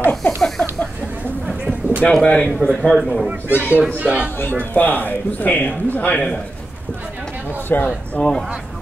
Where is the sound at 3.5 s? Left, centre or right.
Left.